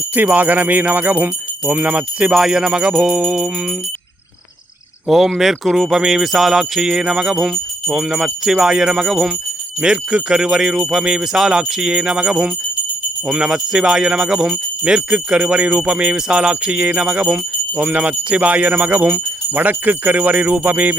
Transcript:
வாகனமே நமகபும். ஓம் நம சிவாய நமகபோம். ஓம் மேற்கு ரூபமே விசாலாட்சியே நமகபும். ஓம் நம சிவாய நமகபும். மேற்கு கருவறை ரூபமே விசாலாட்சியே நமகபும். ஓம் நம சிவாய நமகபும். மேற்கு கருவறை ரூபமே விசாலாட்சியே நமகபும். ஓம் நம சிவாய நமகபும். வடக்கு கருவறை ரூபமே.